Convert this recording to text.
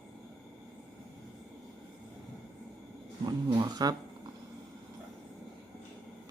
หมุนหัวครับ